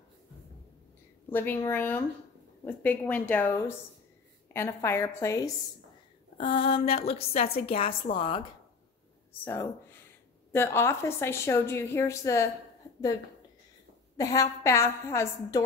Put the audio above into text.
Living room with big windows and a fireplace. That's a gas log. So the office I showed you, here's the half bath has door.